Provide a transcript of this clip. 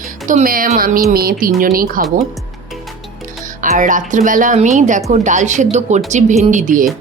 তো ম্যাম, আমি, মেয়ে তিনজনেই খাবো। আর রাত্রেবেলা আমি দেখো ডাল সেদ্ধ করছি ভেন্ডি দিয়ে।